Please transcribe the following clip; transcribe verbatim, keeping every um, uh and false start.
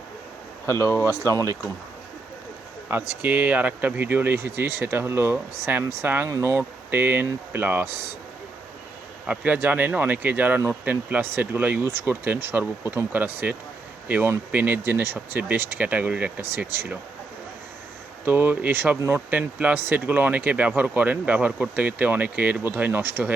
Hello, আসসালামু আলাইকুম। আজকে আর একটা ভিডিও নিয়ে এসেছি, সেটা হলো Samsung note ten plus. আপনারা জানেন, অনেকে যারা note ten plus সেটগুলো ইউজ করতেন, সর্বপ্রথম করা সেট এবং পেনের জন্য সবচেয়ে বেস্ট ক্যাটাগরির একটা সেট ছিল। তো এসব note ten plus সেটগুলো অনেকে ব্যবহার করেন, ব্যবহার করতে করতে অনেকের বোধহয় নষ্ট হয়ে।